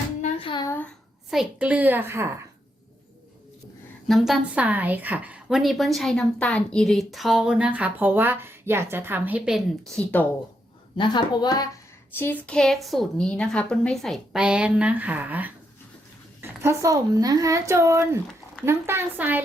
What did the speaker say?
นะคะ ใส่เกลือค่ะ น้ำตาลทรายค่ะ วันนี้เปิ้ลใช้น้ำตาล erythritol นะคะ เพราะว่าอยากจะทำให้เป็นคีโตนะคะ เพราะว่าชีสเค้กสูตรนี้นะคะเปิ้ลไม่ใส่แป้งนะคะ ผสมนะคะจนน้ำตาลทราย